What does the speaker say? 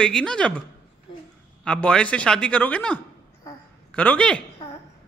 होएगी ना जब आप बॉय से शादी करोगे ना? करोगे?